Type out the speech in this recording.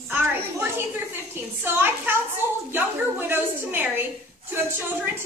All right, 14 through 15. So I counsel younger widows to marry, to have children, to